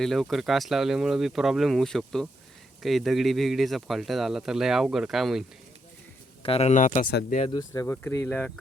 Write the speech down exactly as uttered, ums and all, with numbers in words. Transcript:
लवकर कास लावल्यामुळं बी प्रॉब्लेम होऊ शकतो. काही दगडी बिगडीचा फॉल्ट झाला तर लय अवघड काम होईल, कारण आता सध्या दुसऱ्या बकरीला.